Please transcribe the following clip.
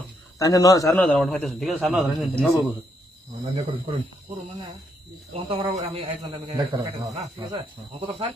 তাই 9,500 আমার পাইতেছেন, ঠিক আছে? 9,500। করুন, করুন। করুন মানে তখন তো আমরা আমি একজন আমি দেখতে না, ঠিক আছে? কত স্যার?